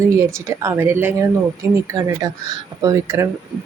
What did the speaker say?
വിചാരിച്ചിട്ട് അവരെല്ലാം ഇങ്ങനെ നോക്കി നിൽക്കുകയാണ് കേട്ടോ. അപ്പോൾ വിക്രം.